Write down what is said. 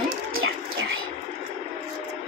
क्या क्या है।